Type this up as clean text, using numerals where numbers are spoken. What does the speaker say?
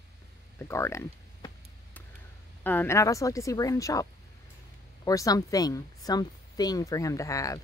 The garden. And I'd also like to see Brandon shop. Or something. Something for him to have.